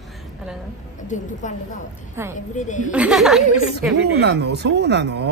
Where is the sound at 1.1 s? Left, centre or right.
Left.